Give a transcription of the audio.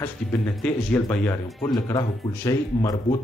حاجتي بالنتائج يا البياري، نقول لك راهو كل شيء مربوط.